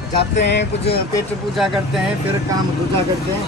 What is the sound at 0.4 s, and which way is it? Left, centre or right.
Speech, left.